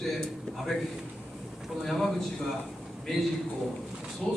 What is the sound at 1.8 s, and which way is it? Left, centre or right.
Speech, centre.